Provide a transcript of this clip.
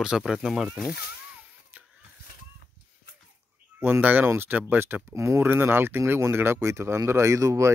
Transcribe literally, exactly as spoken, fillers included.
ತೋರ್ಸೋ ಪ್ರಯತ್ನ ಮಾಡ್ತೀನಿ. ಒಂದಾಗ ಒಂದು step by step ಮೂರರಿಂದ ನಾಲ್ಕು ತಿಂಗಳಿಗೆ ಒಂದು ಗಿಡ ಕೊಯ್ತದೆ. ಅಂದ್ರೆ ಐದು ಬೈ.